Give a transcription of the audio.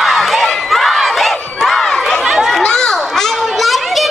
Now, I would like to